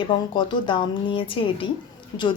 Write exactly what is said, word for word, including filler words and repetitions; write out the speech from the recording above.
এবং কত দাম নিয়েছে এটি। যদি।